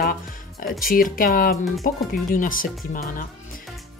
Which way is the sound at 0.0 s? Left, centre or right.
Left.